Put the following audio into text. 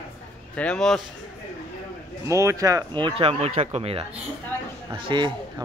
Tenemos mucha, mucha, mucha comida. Así.